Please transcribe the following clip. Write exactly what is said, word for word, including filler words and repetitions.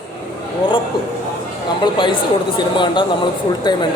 ഉറപ്പ്. നമ്മൾ പൈസ കൊടുത്ത് സിനിമ കണ്ടാൽ നമ്മൾ ഫുൾ ടൈം.